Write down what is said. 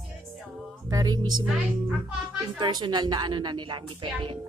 Pero yung mismo yung personal na ano na nila, hindi pwede yun.